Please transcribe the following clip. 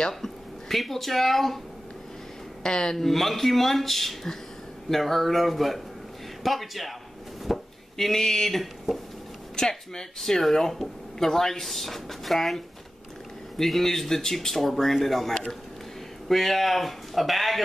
Yep. People Chow. And Monkey Munch. Never heard of, but Puppy Chow. You need Chex Mix cereal, the rice kind. You can use the cheap store brand, it don't matter. We have a bag